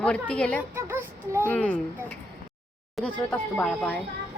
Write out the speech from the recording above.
वरती गेलं. घसरत असतो बाळा पाय.